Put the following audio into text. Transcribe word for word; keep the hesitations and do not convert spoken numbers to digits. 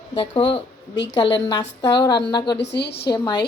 দেখো বিকালের নাস্তাও রান্না করেছি সেমাই।